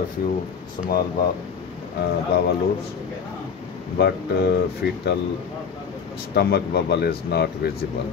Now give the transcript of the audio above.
A few small bowel loops, but fetal stomach bubble is not visible.